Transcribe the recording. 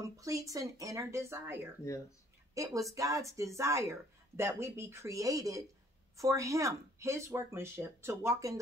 Completes an inner desire. Yes. It was God's desire that we be created for him, his workmanship, to walk in